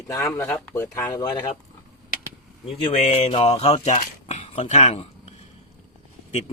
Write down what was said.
น้ำนะครับ เปิดทางเรียบร้อยนะครับ มิลกี้เวย์หนอเขาจะค่อนข้าง ติด